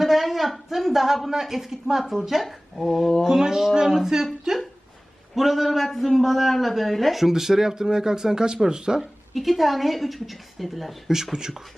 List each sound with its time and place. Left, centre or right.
0.0 s speech: centre
3.2 s speech: centre
5.3 s speech: centre
7.2 s speech: centre
9.0 s speech: centre
11.1 s speech: centre